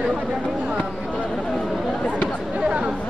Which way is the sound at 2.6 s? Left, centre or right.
Right.